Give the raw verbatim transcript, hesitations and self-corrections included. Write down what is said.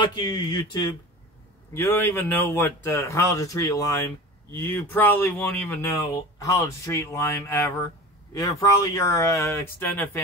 Fuck you, YouTube. You don't even know what uh, how to treat Lyme. You probably won't even know how to treat Lyme ever. You're probably your uh, extended family.